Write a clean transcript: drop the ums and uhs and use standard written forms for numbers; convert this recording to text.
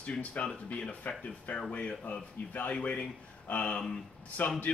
Students found it to be an effective, fair way of evaluating. Some did.